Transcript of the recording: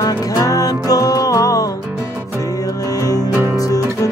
I can't go on feeling too.